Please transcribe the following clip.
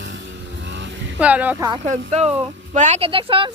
ว่าเราขาเครื่องโตบ่ได้กันจักซอง